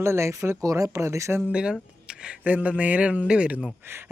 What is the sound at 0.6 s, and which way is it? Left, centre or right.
Speech, right.